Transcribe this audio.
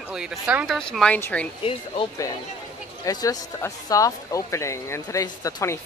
The Seventh Mine Train is open. It's just a soft opening, and today's the 25th.